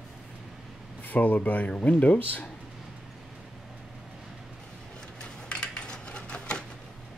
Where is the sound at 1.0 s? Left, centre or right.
Left.